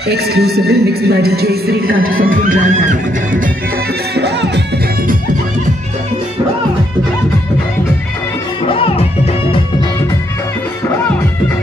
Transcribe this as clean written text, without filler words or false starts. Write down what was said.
Exclusively mixed by DJ Srikanth from Punjab.